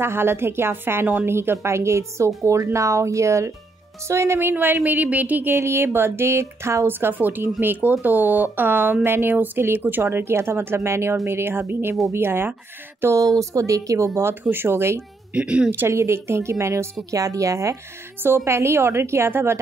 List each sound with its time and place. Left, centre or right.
0.0 s speech: right
6.9 s speech: right
13.1 s speech: right
14.4 s speech: right
15.3 s a woman's voice: centre
15.9 s speech: right
17.1 s speech: right
18.2 s speech: right